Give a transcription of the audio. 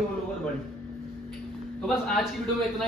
All over world. तो बस आज की वीडियो में इतना।